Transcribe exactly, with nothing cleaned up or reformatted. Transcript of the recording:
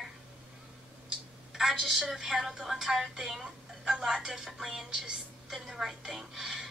I just should have handled the entire thing a lot differently and just done the right thing.